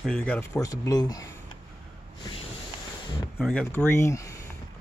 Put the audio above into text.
Here you got, of course, the blue. Then we got the green.